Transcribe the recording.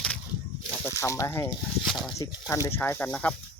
เราก็ทำไว้ให้สมาชิกท่านได้ใช้กันนะครับ